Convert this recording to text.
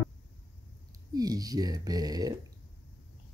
Isabelle.